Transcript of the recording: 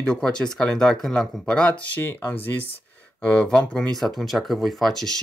Video cu acest calendar când l-am cumpărat și am zis, v-am promis atunci că voi face și